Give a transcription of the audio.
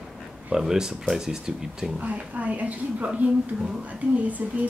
But I'm very surprised he's still eating. I actually brought him to, I think yesterday.